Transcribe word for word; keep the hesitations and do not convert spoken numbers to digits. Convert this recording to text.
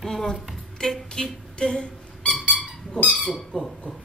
持ってきて。ゴーゴーゴーゴー。